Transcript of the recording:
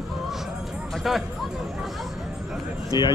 Yeah.